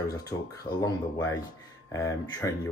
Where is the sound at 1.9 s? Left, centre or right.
Centre.